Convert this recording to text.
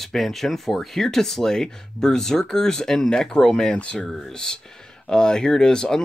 Expansion for Here to Slay, Berserkers and Necromancers. Here it is.